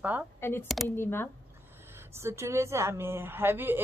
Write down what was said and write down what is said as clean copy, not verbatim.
And it's me, Nima. So today चाहिँ हामी have you.